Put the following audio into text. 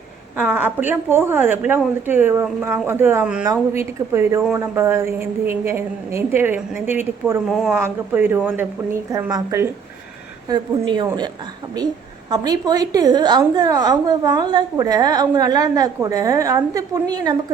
அப்படிலாம் போகாது. அப்படிலாம் வந்துட்டு வந்து அவங்க வீட்டுக்கு போயிடும். நம்ம எந்த எங்கே எந்த எந்த வீட்டுக்கு போகிறோமோ அங்கே போயிடும் அந்த புண்ணிய கர்மாக்கள், அந்த புண்ணியம். அப்படி அப்படி போயிட்டு அவங்க அவங்க வாழ்ந்தால் கூட, அவங்க நல்லா இருந்தால் கூட அந்த புண்ணியம் நமக்கு.